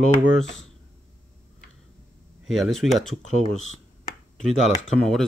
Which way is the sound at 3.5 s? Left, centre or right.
Right.